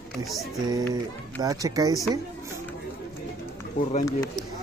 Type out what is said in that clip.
La HKS. Power Ranger.